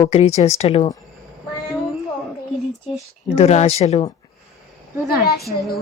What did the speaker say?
పోకిరీ చేష్టలు, దురాశలు. దురాశలు.